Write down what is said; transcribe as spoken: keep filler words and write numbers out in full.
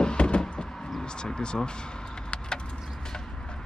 Let me just take this off.